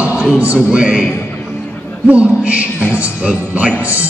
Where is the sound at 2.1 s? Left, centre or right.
Right.